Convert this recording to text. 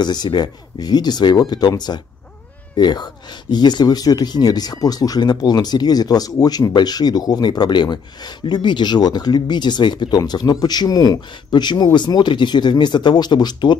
За себя в виде своего питомца. Эх, если вы всю эту хинею до сих пор слушали на полном серьезе, то у вас очень большие духовные проблемы. Любите животных, любите своих питомцев, но почему? Почему вы смотрите все это вместо того, чтобы что-то